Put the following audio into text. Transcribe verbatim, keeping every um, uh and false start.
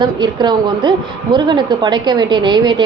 இருக்கிறவங்க வந்து முருகனுக்கு படைக்க வேண்டிய நெய்வேத்தியம்.